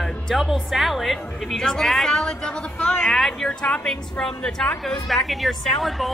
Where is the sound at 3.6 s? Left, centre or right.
Left.